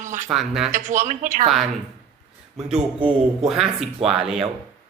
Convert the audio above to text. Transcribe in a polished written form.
ฟังนะ แต่ผัวไม่ให้ทำ ฟัง มึงดูกู กู50กว่าแล้ว